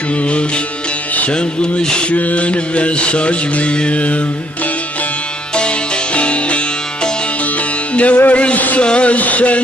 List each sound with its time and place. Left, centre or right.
1.3 s music: left
2.1 s mantra: left
6.1 s music: left
7.9 s music: left
8.3 s a sound: left
8.7 s mantra: left